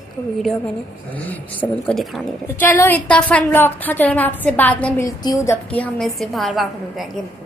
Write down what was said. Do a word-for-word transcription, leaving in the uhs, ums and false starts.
Video मैंने सब उनको दिखाने। तो चलो इतना फन व्लॉग था। चलो मैं आपसे बाद में मिलती हूँ जबकि हम इससे बाहर बाहर हो जाएंगे।